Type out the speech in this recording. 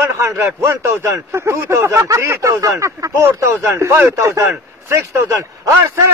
100, 1000, 2000, 3000, 4000, 5000, 6000 ہر سر۔